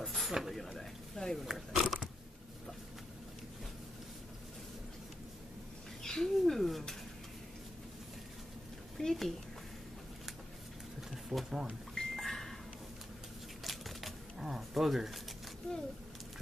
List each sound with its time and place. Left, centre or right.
0.0 s a sound: centre
0.3 s speech: centre
0.7 s speech: centre
1.4 s speech: centre
6.0 s speech: centre
8.9 s a woman's voice: centre
11.2 s speech: centre
11.9 s a sound: centre
13.7 s typewriter: centre